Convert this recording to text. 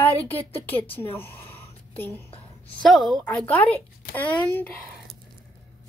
I had to get the kids meal thing. So I got it, and